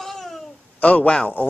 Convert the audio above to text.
Oh wow,